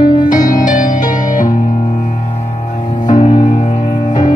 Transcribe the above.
(no speech)